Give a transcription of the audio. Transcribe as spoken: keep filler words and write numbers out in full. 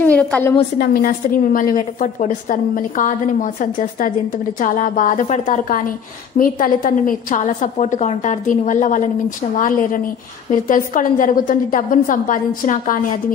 మీరు కళ్ళు మూసి నమ్మిన స్త్రీ మిమ్మల్ని వెనుపోటు పొడుస్తారు, మిమ్మల్ని కాదని మోసం చేస్తారు. దీంతో మీరు చాలా బాధపడతారు. కానీ మీ తల్లిదండ్రులు మీకు చాలా సపోర్ట్గా ఉంటారు. దీనివల్ల వాళ్ళని మించిన వారు లేరని మీరు తెలుసుకోవడం జరుగుతుంది. డబ్బును సంపాదించినా కానీ అది.